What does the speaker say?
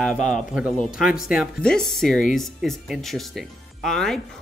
I'll put a little timestamp. This series is interesting. I